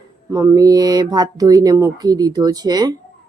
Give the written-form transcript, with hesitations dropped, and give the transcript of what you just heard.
મમ્મીએ ભાત ધોઈને મૂકી દીધો છે.